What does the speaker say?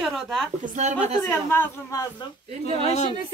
O da. Kızlarıma da Oturuyor mazlum mazlum. Ben de Ayşe'ne.